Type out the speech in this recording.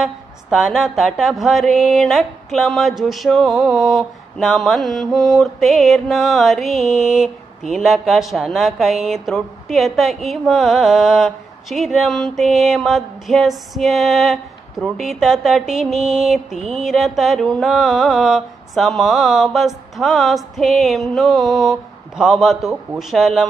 स्तनतटभरेण क्लमजुषो न मन्मूर्तेर्नारी तिलकशनकै त्रुट्यत इव। चिरं ते मध्यस्य त्रुटिततटिनी तीरतरुणा समावस्थास्थेम्नो भवतु कुशलं।